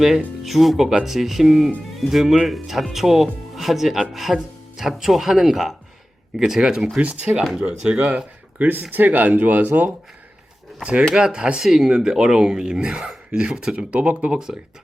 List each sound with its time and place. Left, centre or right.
0.4 s speech: centre
7.0 s speech: right
11.1 s speech: centre